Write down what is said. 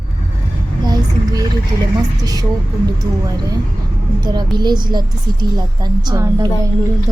Guys, ಉಂದು area ತೂಲೆ, ಮಸ್ತ್ ಶೋಕುಂಡು ತೂವರೆ. ಒಂಥರ ವಿಲೇಜ್ ಲತ್ತ್ ಸಿಟಿ ಲತ್ತ್ ಅಂಚ ಉಂಡು.